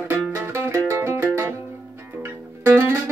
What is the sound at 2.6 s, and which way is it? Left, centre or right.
Music, right.